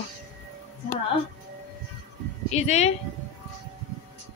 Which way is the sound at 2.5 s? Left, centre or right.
Left.